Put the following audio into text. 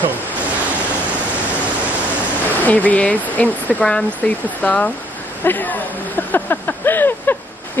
Here he is, Instagram superstar.